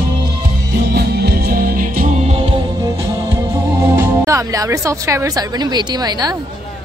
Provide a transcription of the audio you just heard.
हामीले हाम्रो सब्सक्राइबर्सहरू पनि भेट्यौँ होइन।